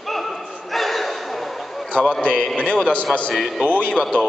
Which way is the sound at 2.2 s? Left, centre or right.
Left.